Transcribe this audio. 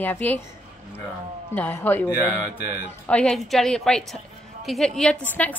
Have you? No. No, I thought you were. Yeah, I did. Oh, you had your jelly at break time. You had the snacks.